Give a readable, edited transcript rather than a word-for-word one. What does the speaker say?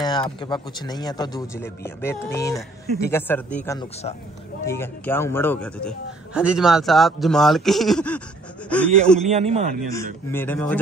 आपके पास कुछ नहीं है तो दूध जलेबी है, बेहतरीन है, ठीक है, सर्दी का नुस्खा, ठीक है। क्या उम्र हो गया तुझे? हाँ जी जमाल साहब, जमाल की ये उंगलियां नहीं मारनी अंदर। मेरे में वो।